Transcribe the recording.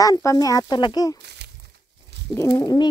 Pa mi ato lagi. Di mi.